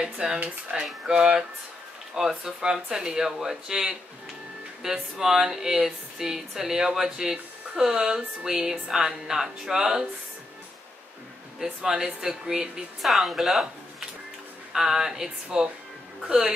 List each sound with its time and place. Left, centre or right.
0.0 s speech: centre
11.6 s speech: centre